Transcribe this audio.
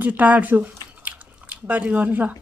चाहिँ टायर्ड छु बारी गरेर।